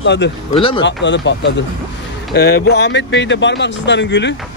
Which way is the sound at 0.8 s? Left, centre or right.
Left.